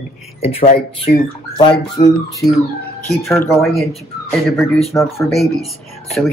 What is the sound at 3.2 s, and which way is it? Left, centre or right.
Speech, centre.